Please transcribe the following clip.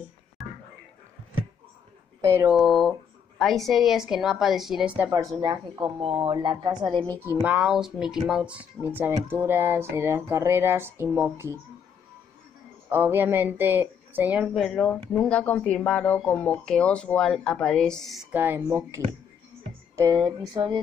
Pero hay series que no ha aparecido este personaje, como La Casa de Mickey Mouse, Mickey Mouse, Mis Aventuras en las Carreras y Moki. Obviamente, señor Velo nunca ha confirmado como que Oswald aparezca en Moki. Pero el episodio